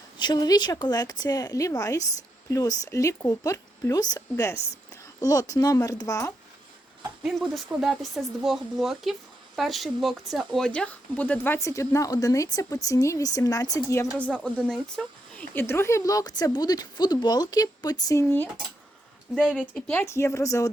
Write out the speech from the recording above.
Чоловіча колекція Levi's плюс Lee Cooper плюс Guess. Лот номер 2. Він буде складатися з двох блоків. Перший блок — це одяг, буде 21 одиниця по ціні 18 євро за одиницю. І другий блок — це будуть футболки по ціні 9,5 євро за одиницю.